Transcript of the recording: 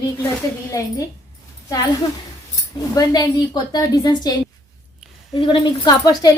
వీక్లో అయితే వీలైంది. చాలా ఇబ్బంది అయింది ఈ కొత్త డిజైన్స్ చేంజ్. ఇది కూడా మీకు కాపర్ స్టైల్.